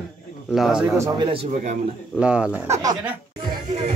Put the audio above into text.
ल। दसैँको सबैलाई शुभकामना। ल ल।